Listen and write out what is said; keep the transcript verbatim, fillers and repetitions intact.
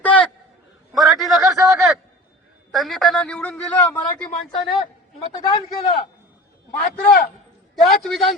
आहेत, मराठी नगरसेवक आहेत, त्यांनी त्यांना निवडून दिलं, मराठी माणसाने मतदान केलं. मात्र त्याच विधान.